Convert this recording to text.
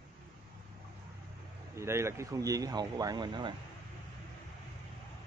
Thì đây là cái khuôn viên cái hồ của bạn mình đó bạn.